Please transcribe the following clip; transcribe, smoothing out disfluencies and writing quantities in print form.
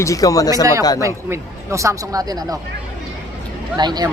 Ko muna sa magkano. Kookmin. Yung Samsung natin, ano, 9M.